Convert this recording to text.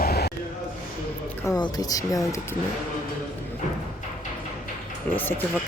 Kahvaltı için geldik yine. Neyse ki vakit.